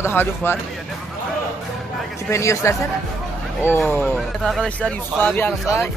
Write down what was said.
Da Haluk var. Küpeni göstersene. Oo. Evet arkadaşlar, Yusuf abi yanımda.